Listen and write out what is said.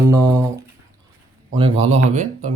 জন্য অনেক ভালো হবে। তো।